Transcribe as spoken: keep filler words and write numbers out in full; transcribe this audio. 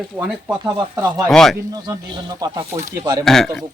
অনেক কথাবার্তা হয়, হয়। বিভিন্ন জন বিভিন্ন কথা কইতে পারে, হ্যাঁ। মন্তব্য।